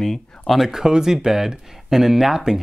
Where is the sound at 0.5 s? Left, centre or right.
Centre.